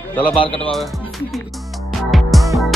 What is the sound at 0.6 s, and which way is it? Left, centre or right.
Music, centre.